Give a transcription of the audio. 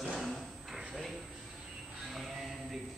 Okay, ready? And big.